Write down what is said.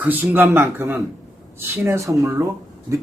그 순간만큼은 신의 선물로.